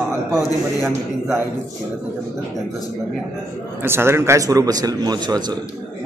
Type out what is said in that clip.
अल्पावधीमध्ये या मिटिंगचं आयोजित केलं, त्याच्याबद्दल त्यांचासुद्धा मी आभार. साधारण काय स्वरूप असेल महोत्सवाचं?